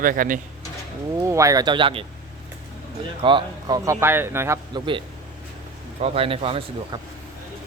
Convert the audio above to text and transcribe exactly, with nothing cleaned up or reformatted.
ไปคันนี้โอ้ไวกว่าเจ้ายักษ์อีก ขอขอขอไปหน่อยครับลูกพี่ ขอไปในความไม่สะดวกครับ